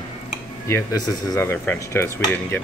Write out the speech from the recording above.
Yeah, this is his other French toast. We didn't get